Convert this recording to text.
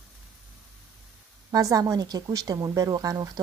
و زمانی که گوشتمون به روغن افتاد.